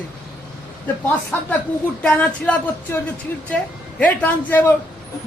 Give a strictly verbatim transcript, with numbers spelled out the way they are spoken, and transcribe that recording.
যে পাঁচ সাতটা কুকুর টানা ছিঁড়া করছে, ওকে ছিঁড়ছে, এ টানছে, এবার।